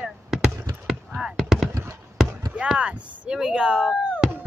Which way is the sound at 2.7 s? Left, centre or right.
Centre.